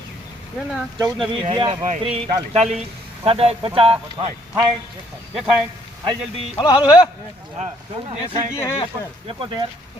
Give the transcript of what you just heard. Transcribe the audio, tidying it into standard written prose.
14 ને 20 થયા, 30, 40, 60, 50, 60, 61. હાલ જલ્દી. હાલો હાલો હે. હા, 14 ને 61, 71.